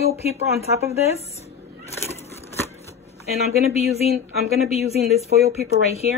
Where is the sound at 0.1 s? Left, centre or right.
Left.